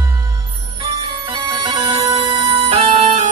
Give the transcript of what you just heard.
(no speech)